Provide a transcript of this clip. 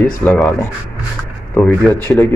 Piece लगा लें। तो वीडियो अच्छी लगी।